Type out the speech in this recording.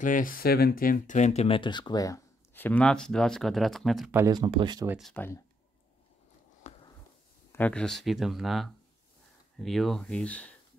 17-20 meter square. 17-20 квадратных метров полезную площадь в этой спальне. Также с видом на view with.